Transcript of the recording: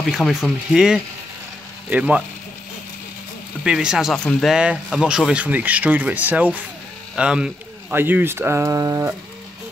Be coming from here. It might, a bit of it sounds like from there. I'm not sure if it's from the extruder itself. I used